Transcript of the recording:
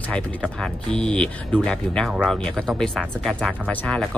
ใช้ผลิตภัณฑ์ที่ดูแลผิวหน้าของเราเนี่ยก็ต้องเป็นสารสกัดจากธรรมชาติแล้วก็